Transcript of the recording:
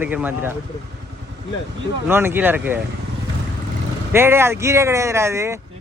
இருக்கிற மாதிரிடா. இன்னொன்று கீழே இருக்கு. டேய் டேய், அது கீரே கிடையாதுடா அது.